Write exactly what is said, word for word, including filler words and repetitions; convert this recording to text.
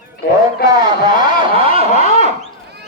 కేక, హా, హా, హా.